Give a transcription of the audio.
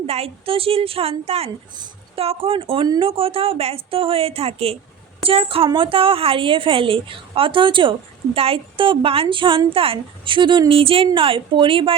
দায়িত্বশীল সন্তান তখন অন্য কোথাও ব্যস্ত হয়ে থাকে, বোঝার ক্ষমতাও হারিয়ে ফেলে। অথচ দায়িত্ববান সন্তান শুধু নিজের নয়, পরিবার।